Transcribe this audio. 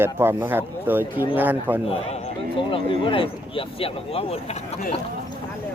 ดพร้อมนะครับ โดยทีมงานพอหนวด สูงเราคือว่าได้เหยียบเสียบหลังหัวหมด